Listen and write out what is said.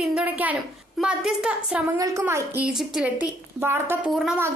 പിന്തുണയ്ക്കാനും മധ്യസ്ഥ ശ്രമങ്ങൾക്കുമായി ഈജിപ്തിലെത്തി. വാർത്ത പൂർണ്ണമാകും.